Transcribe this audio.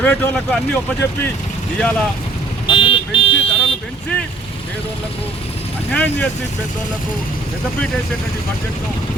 Private వాళ్ళకు అన్ని ఒప్పచెప్పి ఇవాళ పన్నులు పెంచి ధరలు పెంచి పేదోళ్లకు అన్యాయం చేసి పెద్దోళ్లకు పెద్దపీట వేసేటువంటి బడ్జెట్ను.